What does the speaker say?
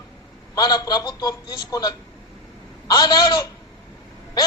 మన ప్రభుత్వం తీసుకున్నది. ఆనాడు.